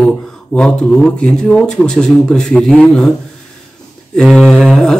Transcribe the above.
O Outlook, entre outros que vocês venham preferir, né?